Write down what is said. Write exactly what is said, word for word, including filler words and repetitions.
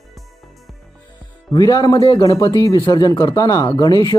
विरारमध्ये गणपती विसर्जन करताना गणेश.